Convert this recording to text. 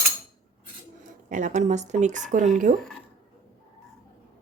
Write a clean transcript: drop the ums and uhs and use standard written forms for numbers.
याला आपण मस्त मिक्स करून घेऊ.